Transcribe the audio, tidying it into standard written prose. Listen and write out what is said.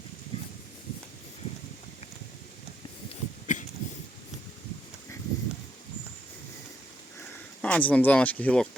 А, це там залишки гілок.